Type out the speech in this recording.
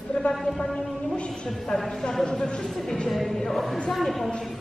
Prywatnie pani mi nie musi przedstawić, na to, żeby wszyscy wiedzieli, oficjalnie pan się.